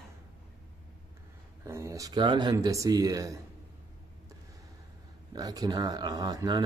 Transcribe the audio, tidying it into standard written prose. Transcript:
يعني اشكال هندسية، لكن هنا.